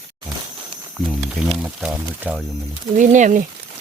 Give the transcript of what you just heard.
ครับ หนุ่มก็ยังมาตอมคือเก่าอยู่มื้อนี้ วินแนมนี่